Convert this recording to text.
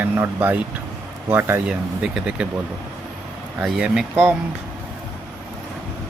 Not bite. What I am? দেখে দেখে বলো। I am a comb.